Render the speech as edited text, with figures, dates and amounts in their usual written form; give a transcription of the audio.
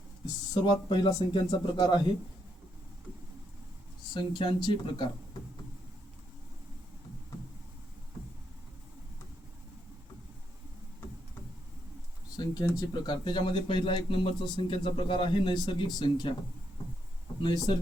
सर्वात पहिला संख्यांचा प्रकार आहे संख्यांचे प्रकार. संख्यांचे प्रकार, त्याच्यामध्ये पहिला एक नंबरचा संख्यांचा प्रकार आहे नैसर्गिक संख्या. नैसर्गिक.